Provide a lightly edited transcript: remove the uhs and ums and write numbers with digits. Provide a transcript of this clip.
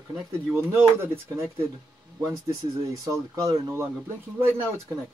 Connected. You will know that it's connected once this is a solid color and no longer blinking. Right now it's connected.